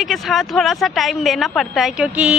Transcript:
के साथ थोड़ा सा टाइम देना पड़ता है क्योंकि।